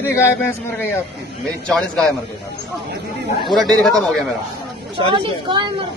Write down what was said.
कितनी गाय भैंस मर गई आपकी? मेरी 40 गाय मर गई, पूरा डेयरी खत्म हो गया मेरा। 40 गाय मर।